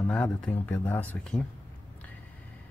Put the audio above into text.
Nada, eu tenho um pedaço aqui.